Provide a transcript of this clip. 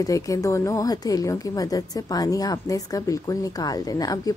देखें, दोनों हथेलियों की मदद से पानी आपने इसका बिल्कुल निकाल देना। अब ये।